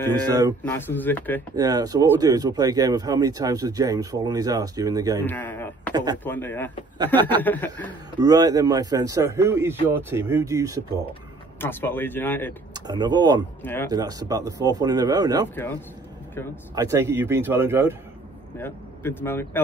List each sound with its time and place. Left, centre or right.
0.7 s speech: centre
1.5 s speech: centre
5.2 s speech: centre
8.2 s speech: centre
11.6 s speech: centre
12.7 s speech: centre
16.7 s speech: centre
18.6 s speech: centre